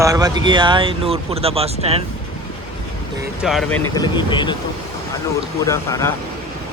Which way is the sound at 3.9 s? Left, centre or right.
Centre.